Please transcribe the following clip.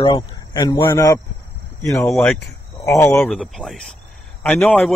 and went up, you know, like all over the place. I know I